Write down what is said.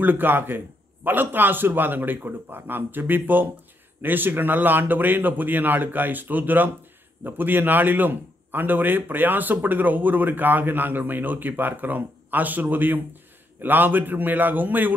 உங்களுக்காக பலத்த ஆசீர்வாதங்களை கொடுப்பார். நாம் ஜெபிப்போம். நேசிக்கிற நல்ல ஆண்டவரே, இந்த புதிய நாளுக்காய் ஸ்தோத்திரம். இந்த புதிய நாளிலும் ஆண்டவரே பிரயாசப்படுகிற ஒவ்வொருவருக்காக நாங்கள் உம்மை நோக்கி பார்க்கிறோம். ஆசீர்வதியும், எல்லாவற்றிற்கும் மேலாக உம்மை.